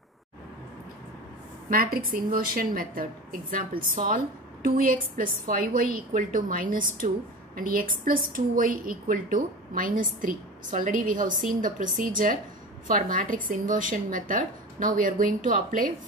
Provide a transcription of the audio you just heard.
Matrix inversion method. Example, solve 2x plus 5y equal to minus 2 and x plus 2y equal to minus 3. So already we have seen the procedure for matrix inversion method. Now we are going to apply.